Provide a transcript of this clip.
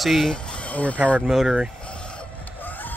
See, overpowered motor.